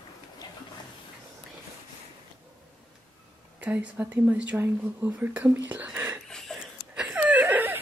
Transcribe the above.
Guys, Fatima is drawing all over Camila.